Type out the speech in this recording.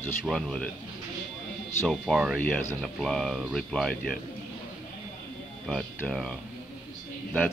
Just run with it. So far, he hasn't replied yet. But that's.